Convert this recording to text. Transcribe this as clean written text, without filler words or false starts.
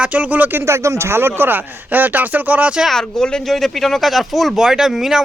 আঁচলগুলো কিন্তু একদম ঝালট করা, টার্সেল করা আছে, আর গোল্ডেন জরিতে পিটানো কাজ, আর ফুল বডিটা মিনা।